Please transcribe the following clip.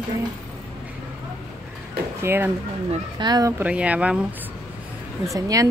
Aquí eran del mercado, pero ya vamos enseñando.